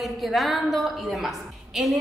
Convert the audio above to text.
Ir quedando y demás. En